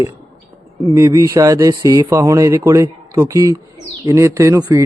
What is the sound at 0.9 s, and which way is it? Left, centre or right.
Speech, centre.